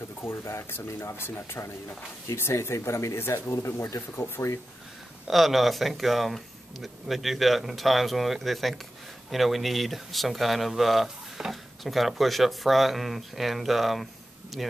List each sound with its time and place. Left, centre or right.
0.2 s speech: left
3.2 s speech: left
5.3 s speech: centre